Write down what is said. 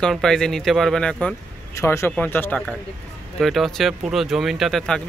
Discount প্রাইসে নিতে পারবেন এখন 650 টাকায়। তো এটা হচ্ছে পুরো জমিনটাতে থাকবে।